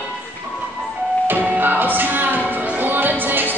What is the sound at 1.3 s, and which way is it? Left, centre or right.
Music, right.